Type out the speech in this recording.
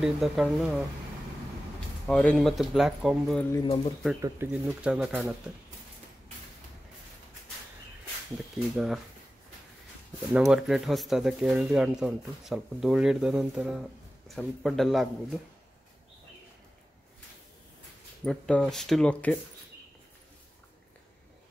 ಇದ್ದ ಕಾರಣ ಆರೆಂಜ್ ಮತ್ತು ಬ್ಲ್ಯಾಕ್ ಕಾಂಬೋ ಅಲ್ಲಿ ನಂಬರ್ ಪ್ಲೇಟ್ ಒಟ್ಟಿಗೆ ಇನ್ನೂ ಚೆಂದ ಕಾಣುತ್ತೆ. ಅದಕ್ಕೆ ಈಗ ನಂಬರ್ ಪ್ಲೇಟ್ ಹೊಸ್ತು, ಅದಕ್ಕೆ ಎಳೆದು ಕಾಣ್ತಾ ಉಂಟು. ಸ್ವಲ್ಪ ಧೂಳು ಹಿಡ್ದ ನಂತರ ಸ್ವಲ್ಪ ಡಲ್ ಆಗ್ಬೋದು, but still okay.